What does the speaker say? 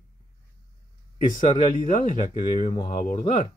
Esa realidad es la que debemos abordar.